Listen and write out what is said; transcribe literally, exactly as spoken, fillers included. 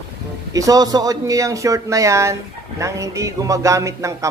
Isusuot nyo yung short na yan nang hindi gumagamit ng kamay.